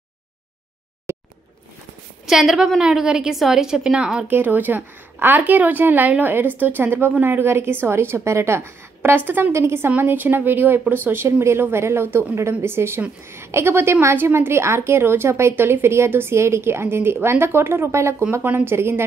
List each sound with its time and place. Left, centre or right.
1.1 s a sound: right
2.2 s a woman's voice: centre
4.3 s a woman's voice: right
9.5 s a woman's voice: right